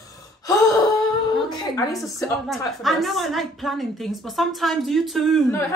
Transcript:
Oh, okay, I need to sit up tight for this. I know I like planning things, but sometimes you too. No, it